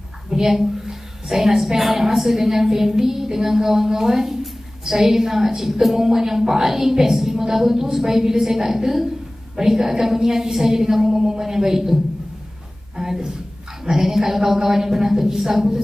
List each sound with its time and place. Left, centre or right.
0.3 s a woman's voice: centre